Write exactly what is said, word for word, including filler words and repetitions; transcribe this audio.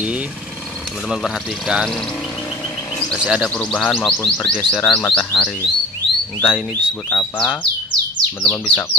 Teman-teman perhatikan, masih ada perubahan maupun pergeseran matahari. Entah ini disebut apa, teman-teman bisa.